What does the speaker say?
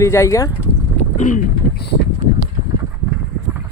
জায়গা।